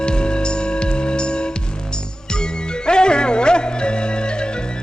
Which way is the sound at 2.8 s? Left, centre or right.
Left.